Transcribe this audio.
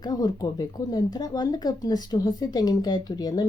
ಹುರ್ಕೋಬೇಕು. ನಂತರ 1 ಕಪ್ನಷ್ಟು ಹಸಿ ತೆಂಗಿನಕಾಯಿ ತುರಿಯನ್ನು.